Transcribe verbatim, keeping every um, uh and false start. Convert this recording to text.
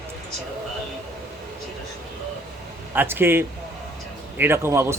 আজকে এরকম অবস্থা।